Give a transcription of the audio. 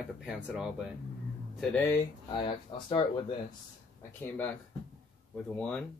The pants at all, but today I'll start with this. I came back with one.